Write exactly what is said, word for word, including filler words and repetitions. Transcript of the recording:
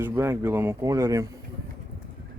Фішбек в білому кольорі.